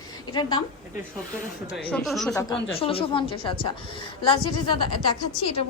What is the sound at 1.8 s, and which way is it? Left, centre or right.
Speech, centre.